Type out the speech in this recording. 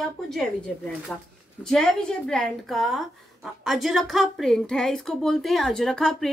आपको जय विजय ब्रांड का, जय विजय ब्रांड का अजरखा प्रिंट है, इसको बोलते हैं अजरखा प्रिंट।